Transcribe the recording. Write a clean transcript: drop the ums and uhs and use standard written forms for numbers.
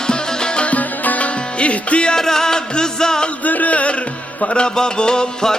İhtiyara kız aldırır, para babo para.